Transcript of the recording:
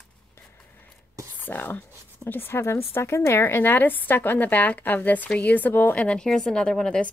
So I just have them stuck in there, and that is stuck on the back of this reusable. And then here's another one of those